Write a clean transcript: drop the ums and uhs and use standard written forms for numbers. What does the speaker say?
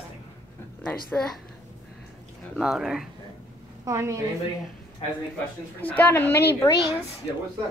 There's the motor. Well, I mean, Anybody has any questions for Tom? He's got a mini breeze. Yeah, what's that?